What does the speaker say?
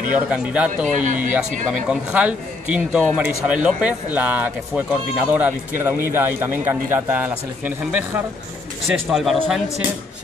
Anterior candidato y ha sido también concejal. Quinto, María Isabel López, la que fue coordinadora de Izquierda Unida y también candidata a las elecciones en Béjar. Sexto, Álvaro Sánchez.